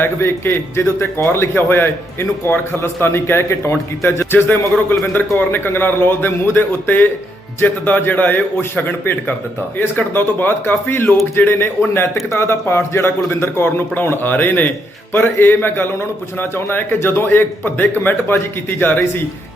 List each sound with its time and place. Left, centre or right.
0.0 s a man's voice: left